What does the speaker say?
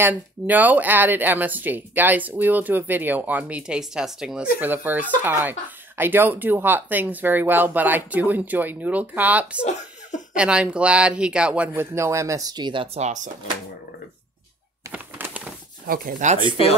And no added MSG. Guys, we will do a video on me taste testing this for the first time. I don't do hot things very well, but I do enjoy Noodlecaps. And I'm glad he got one with no MSG. That's awesome. Oh, my word. Okay, that's three.